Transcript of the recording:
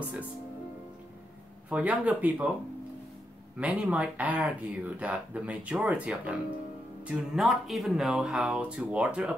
For younger people, many might argue that the majority of them do not even know how to water a